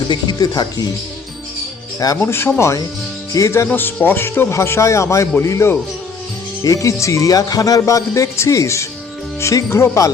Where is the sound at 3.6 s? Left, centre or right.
Left.